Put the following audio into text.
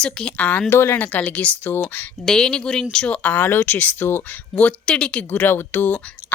ఆందోళన కలిగిస్తూ, దేని గురించో ఆలోచిస్తూ, ఒత్తిడికి గురవుతూ.